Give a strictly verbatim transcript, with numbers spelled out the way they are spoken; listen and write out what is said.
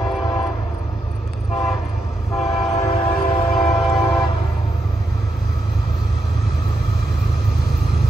(no speech)